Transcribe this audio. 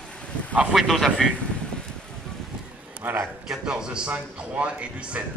À fouette aux affûts. Voilà, 14, 5, 3 et 17.